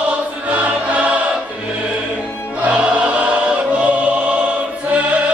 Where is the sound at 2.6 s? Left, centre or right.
Centre.